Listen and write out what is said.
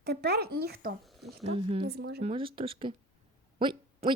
Тепер ніхто не зможе. Можеш трошки. Ой, ой.